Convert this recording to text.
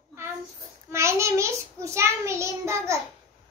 My name is Kushal Milind Bhagat.